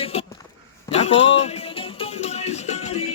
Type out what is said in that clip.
ಯಾಕೋ?